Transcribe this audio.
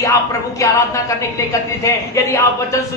आप प्रभु की आराधना करने के लिए एकत्रित हैं, यदि आप वचन।